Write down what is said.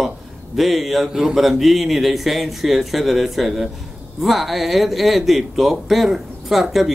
Dei Aldobrandini, dei Cenci, eccetera, eccetera, è detto per far capire.